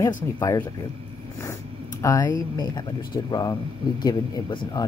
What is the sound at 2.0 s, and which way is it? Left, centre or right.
Speech, centre.